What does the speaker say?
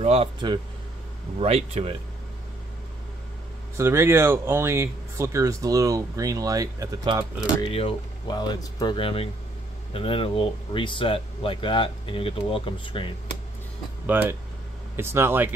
Off to write to it. So the radio only flickers the little green light at the top of the radio while it's programming, and then it will reset like that, and you'll get the welcome screen. But it's not like